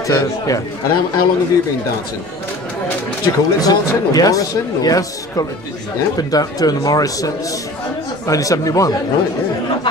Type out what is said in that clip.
Yeah. And how long have you been dancing? Do you call it dancing or Yes, Morrising? Or? Yes, been doing the Morris since 1971. Right, yeah.